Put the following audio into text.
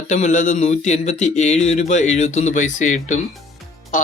മാറ്റമില്ലാതെ 187 രൂപ 71 പൈസയായിട്ടും.